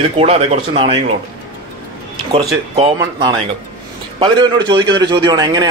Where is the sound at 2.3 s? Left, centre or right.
Right.